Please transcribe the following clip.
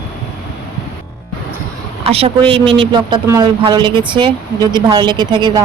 আশা করি এই মিনি ব্লগটা তোমাদের ভালো লেগেছে। যদি ভালো লেগে থাকে।